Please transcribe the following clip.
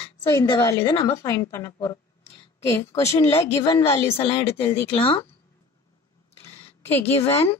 So இந்த value தான் நம்ம ஃபைண்ட் பண்ண போகிறோம். ஓகே, கொஷினில் கிவன் வேல்யூஸ் எல்லாம் எடுத்து எழுதிக்கலாம். Okay, given.